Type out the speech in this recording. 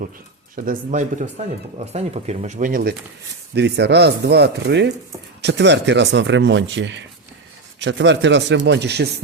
Тут. Ще десь має бути останній папір. Ми ж виняли. Дивіться, раз, два, три. Четвертий раз в ремонті. Четвертий раз в ремонті.